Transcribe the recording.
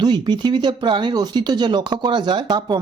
2, পৃথিবীতে প্রাণীর অস্তিত্ব যে লক্ষ্য করা যায় তা।